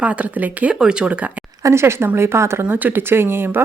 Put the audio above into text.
പാത്രത്തിലേക്ക് ഒഴിച്ചു കൊടുക്കുക. അതിനുശേഷം നമ്മൾ ഈ പാത്രം ഒന്ന് ചുറ്റിച്ച് കഴിഞ്ഞ് കഴിയുമ്പോൾ